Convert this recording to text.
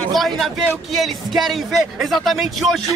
Corre na veia o que eles querem ver. Exatamente hoje.